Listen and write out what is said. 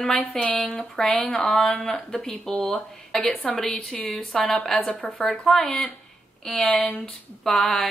My thing, preying on the people. I get somebody to sign up as a preferred client, and by